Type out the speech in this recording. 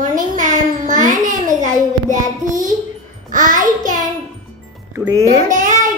Morning, ma'am. My name is Ayu Vidyarthi. Today I